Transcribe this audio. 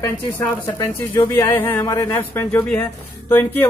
सरपंची साहब, सरपंची जो भी आए हैं, हमारे नायब सरपंच जो भी हैं, तो इनकी।